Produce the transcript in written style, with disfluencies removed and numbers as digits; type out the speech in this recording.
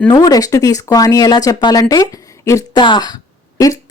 నువ్వు రెస్ట్ తీసుకో అని ఎలా చెప్పాలంటే ఇర్తాహ్.